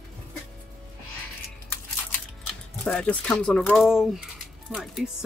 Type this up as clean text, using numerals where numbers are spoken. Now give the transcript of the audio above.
So it just comes on a roll like this.